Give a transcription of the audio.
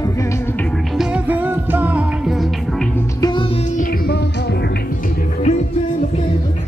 There's a fire burning in my heart, reaching a fever.